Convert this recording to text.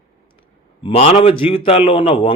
మానవ జీవితాల్లో ఉన్న